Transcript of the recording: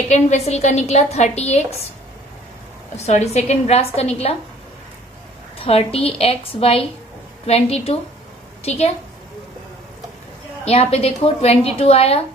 Second vessel का निकला 30x, sorry second brass का निकला 30x by 22, ठीक है। यहाँ पे देखो 22 आया।